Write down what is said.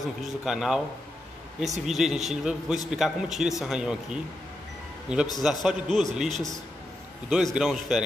Um vídeo do canal. Esse vídeo aí, gente, eu vou explicar como tira esse arranhão aqui. A gente vai precisar só de duas lixas de 2 grãos diferentes.